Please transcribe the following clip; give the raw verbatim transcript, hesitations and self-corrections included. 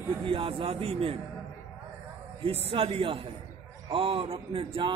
की आज़ादी में हिस्सा लिया है और अपने जान।